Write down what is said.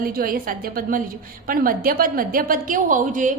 ગયું, અહીંયા સાધ્યપદ મળી ગયું, પણ મધ્યપદ કેવું હોવું જોઈએ?